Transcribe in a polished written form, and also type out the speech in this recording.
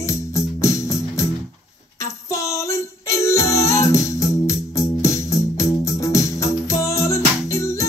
I've fallen in love. I've fallen in love.